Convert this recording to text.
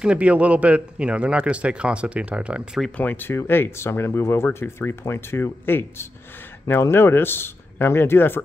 Going to be a little bit, you know, they're not going to stay constant the entire time. 3.28, so I'm going to move over to 3.28. Now notice, and I'm going to do that for